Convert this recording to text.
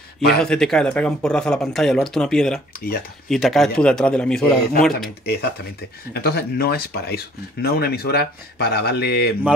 Y eso se te cae, le pega un porrazo a la pantalla, lo harta una piedra. Y ya está. Y te caes tú detrás de la emisora muerto. Exactamente. Entonces no es para eso. No es una emisora para darle.